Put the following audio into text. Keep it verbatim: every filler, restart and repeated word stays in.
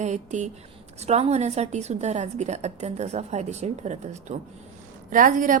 आहे ती स्ट्रॉंग होण्यासाठी सुद्धा राजगिरा अत्यंत असा फायदेशीर ठरत असतो. राजगिरा.